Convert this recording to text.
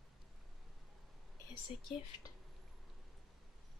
Is a gift.